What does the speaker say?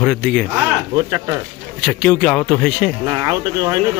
ভোরের দিকে? ভোর 4টা। আচ্ছা, কেউ কি আহত হয়েছে? না, আহত কেউ হয়নি।